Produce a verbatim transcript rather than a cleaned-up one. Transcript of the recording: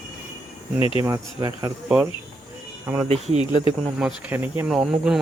নেটে মাছ রাখার পর আমরা দেখি এগুলাতে কোনো মাছ খায় নাকি। আমরা অন্য কোনো।